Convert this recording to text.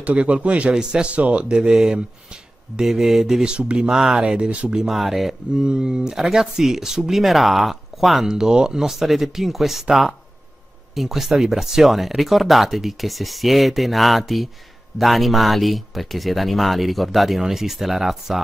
Che qualcuno diceva il sesso deve sublimare, deve sublimare. Ragazzi, sublimerà quando non starete più in questa vibrazione. Ricordatevi che se siete nati da animali, perché siete animali, ricordatevi, non esiste la razza.